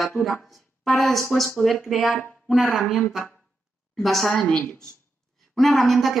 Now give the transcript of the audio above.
Literatura para después poder crear una herramienta basada en ellos. Una herramienta que